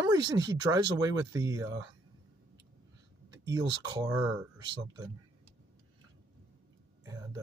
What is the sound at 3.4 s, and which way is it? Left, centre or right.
Speech, centre.